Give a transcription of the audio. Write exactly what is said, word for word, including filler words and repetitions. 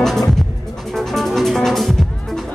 (no speech)